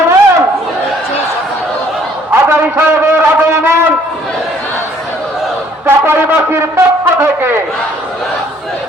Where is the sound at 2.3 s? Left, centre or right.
Right.